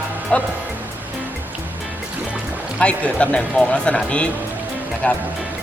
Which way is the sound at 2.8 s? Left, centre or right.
Centre.